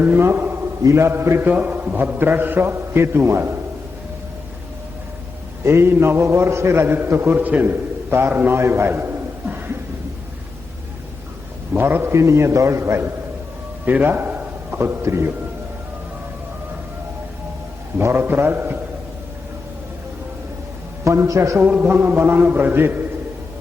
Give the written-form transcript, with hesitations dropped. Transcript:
ইলাবৃত, ভদ্রাশ্ব, কেতুমার। এই নববর্ষে রাজত্ব করছেন তার 9 ভাই, ভরতকে নিয়ে 10 ভাই, এরা ক্ষত্রিয়। ভরতরাজ পঞ্চাশোর্ধ্বং বনং ব্রজেত।